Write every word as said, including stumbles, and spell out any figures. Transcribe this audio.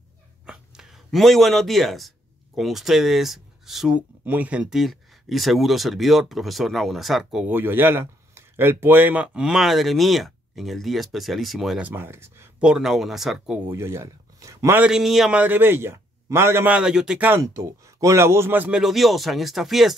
Muy buenos días, con ustedes su muy gentil y seguro servidor, profesor Nabonassar Cogollo Ayala, el poema Madre Mía, en el Día Especialísimo de las Madres, por Nabonassar Cogollo Ayala. Madre mía, madre bella, madre amada, yo te canto con la voz más melodiosa en esta fiesta.